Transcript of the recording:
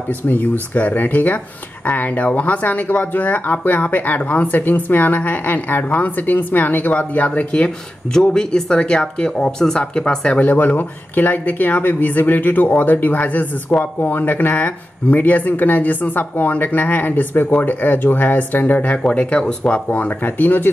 इसमें यूज़ कर रहे हैं, ठीक है। एंड वहाँ से आने के बाद जो है आपको यहाँ पे एडवांस सेटिंग्स में आना है। And advance settings में आने के बाद याद रखिए जो भी इस तरह के आपके ऑप्शंस आपके पास अवेलेबल हो कि लाइक देखिए यहाँ पे visibility to other devices, इसको आपको ऑन रखना है, मीडिया सिंक्रोनाइजेशन आपको ऑन रखना है, and display code जो है स्टैंडर्ड है, कोडेक है, उसको आपको ऑन रखना है। तीनों चीज़।